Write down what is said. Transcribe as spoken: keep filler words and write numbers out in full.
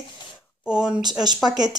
Und äh, Spaghetti.